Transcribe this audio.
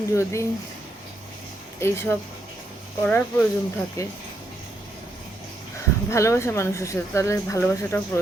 যদি এইসব করার প্রয়োজন থাকে ভালোবাসা মানুষের সাথে, তাহলে ভালোবাসাটাও।